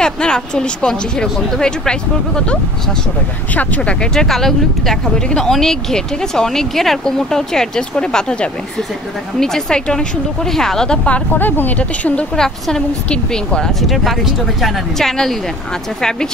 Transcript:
আপনার 48-50 এরকম। তো ভাই এটার প্রাইস পড়বে কত? 700 টাকা। 700 টাকা। এটার কালারগুলো একটু দেখাবো। এটা কিন্তু অনেক ঘের, ঠিক আছে, অনেক ঘের। আর কোমরটা হচ্ছে অ্যাডজাস্ট করে বাঁধা যাবে। নিচের সাইডটা অনেক সুন্দর করে, হ্যাঁ, আলাদা পার করা, এবং এটাতে সুন্দর করে আফসান এবং স্কিন প্রিন্ট করা আছে। এটার বাকি চায়না লিলেন। আচ্ছা, ফ্যাব্রিক।